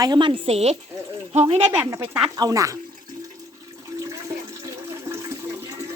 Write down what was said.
ให้มันเส ห้องให้ได้แบบน่ะไปตัดเอาน่ะ